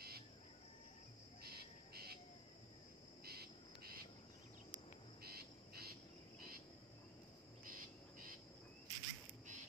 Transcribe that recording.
(no speech)